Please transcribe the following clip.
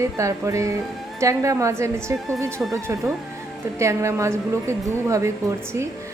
তারপরে ট্যাংরা মাছ এনেছে, খুবই ছোট ছোট। তো ট্যাংরা মাছগুলোকে দুভাবে করছি।